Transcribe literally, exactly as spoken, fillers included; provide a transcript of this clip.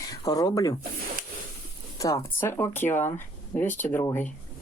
Роблю. Так, це Океан двісті два.